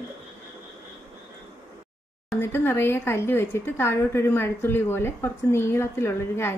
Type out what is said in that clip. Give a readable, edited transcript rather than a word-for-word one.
എന്നിട്ട് നിറയെ കല്ല് വെച്ചിട്ട് താഴോട്ടൊരു മഴത്തുള്ളി പോലെ കുറച്ച് നീളത്തിലുള്ളൊരു ഹാങ്.